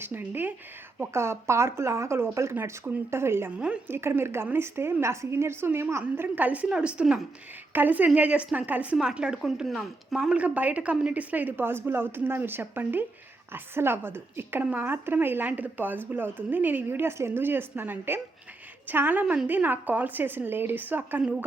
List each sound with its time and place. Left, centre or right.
0.0 s speech: right
1.1 s a woman's voice: right; by 7.2 s centre
7.7 s a woman's voice: right
9.0 s a woman's voice: centre; by 21.2 s right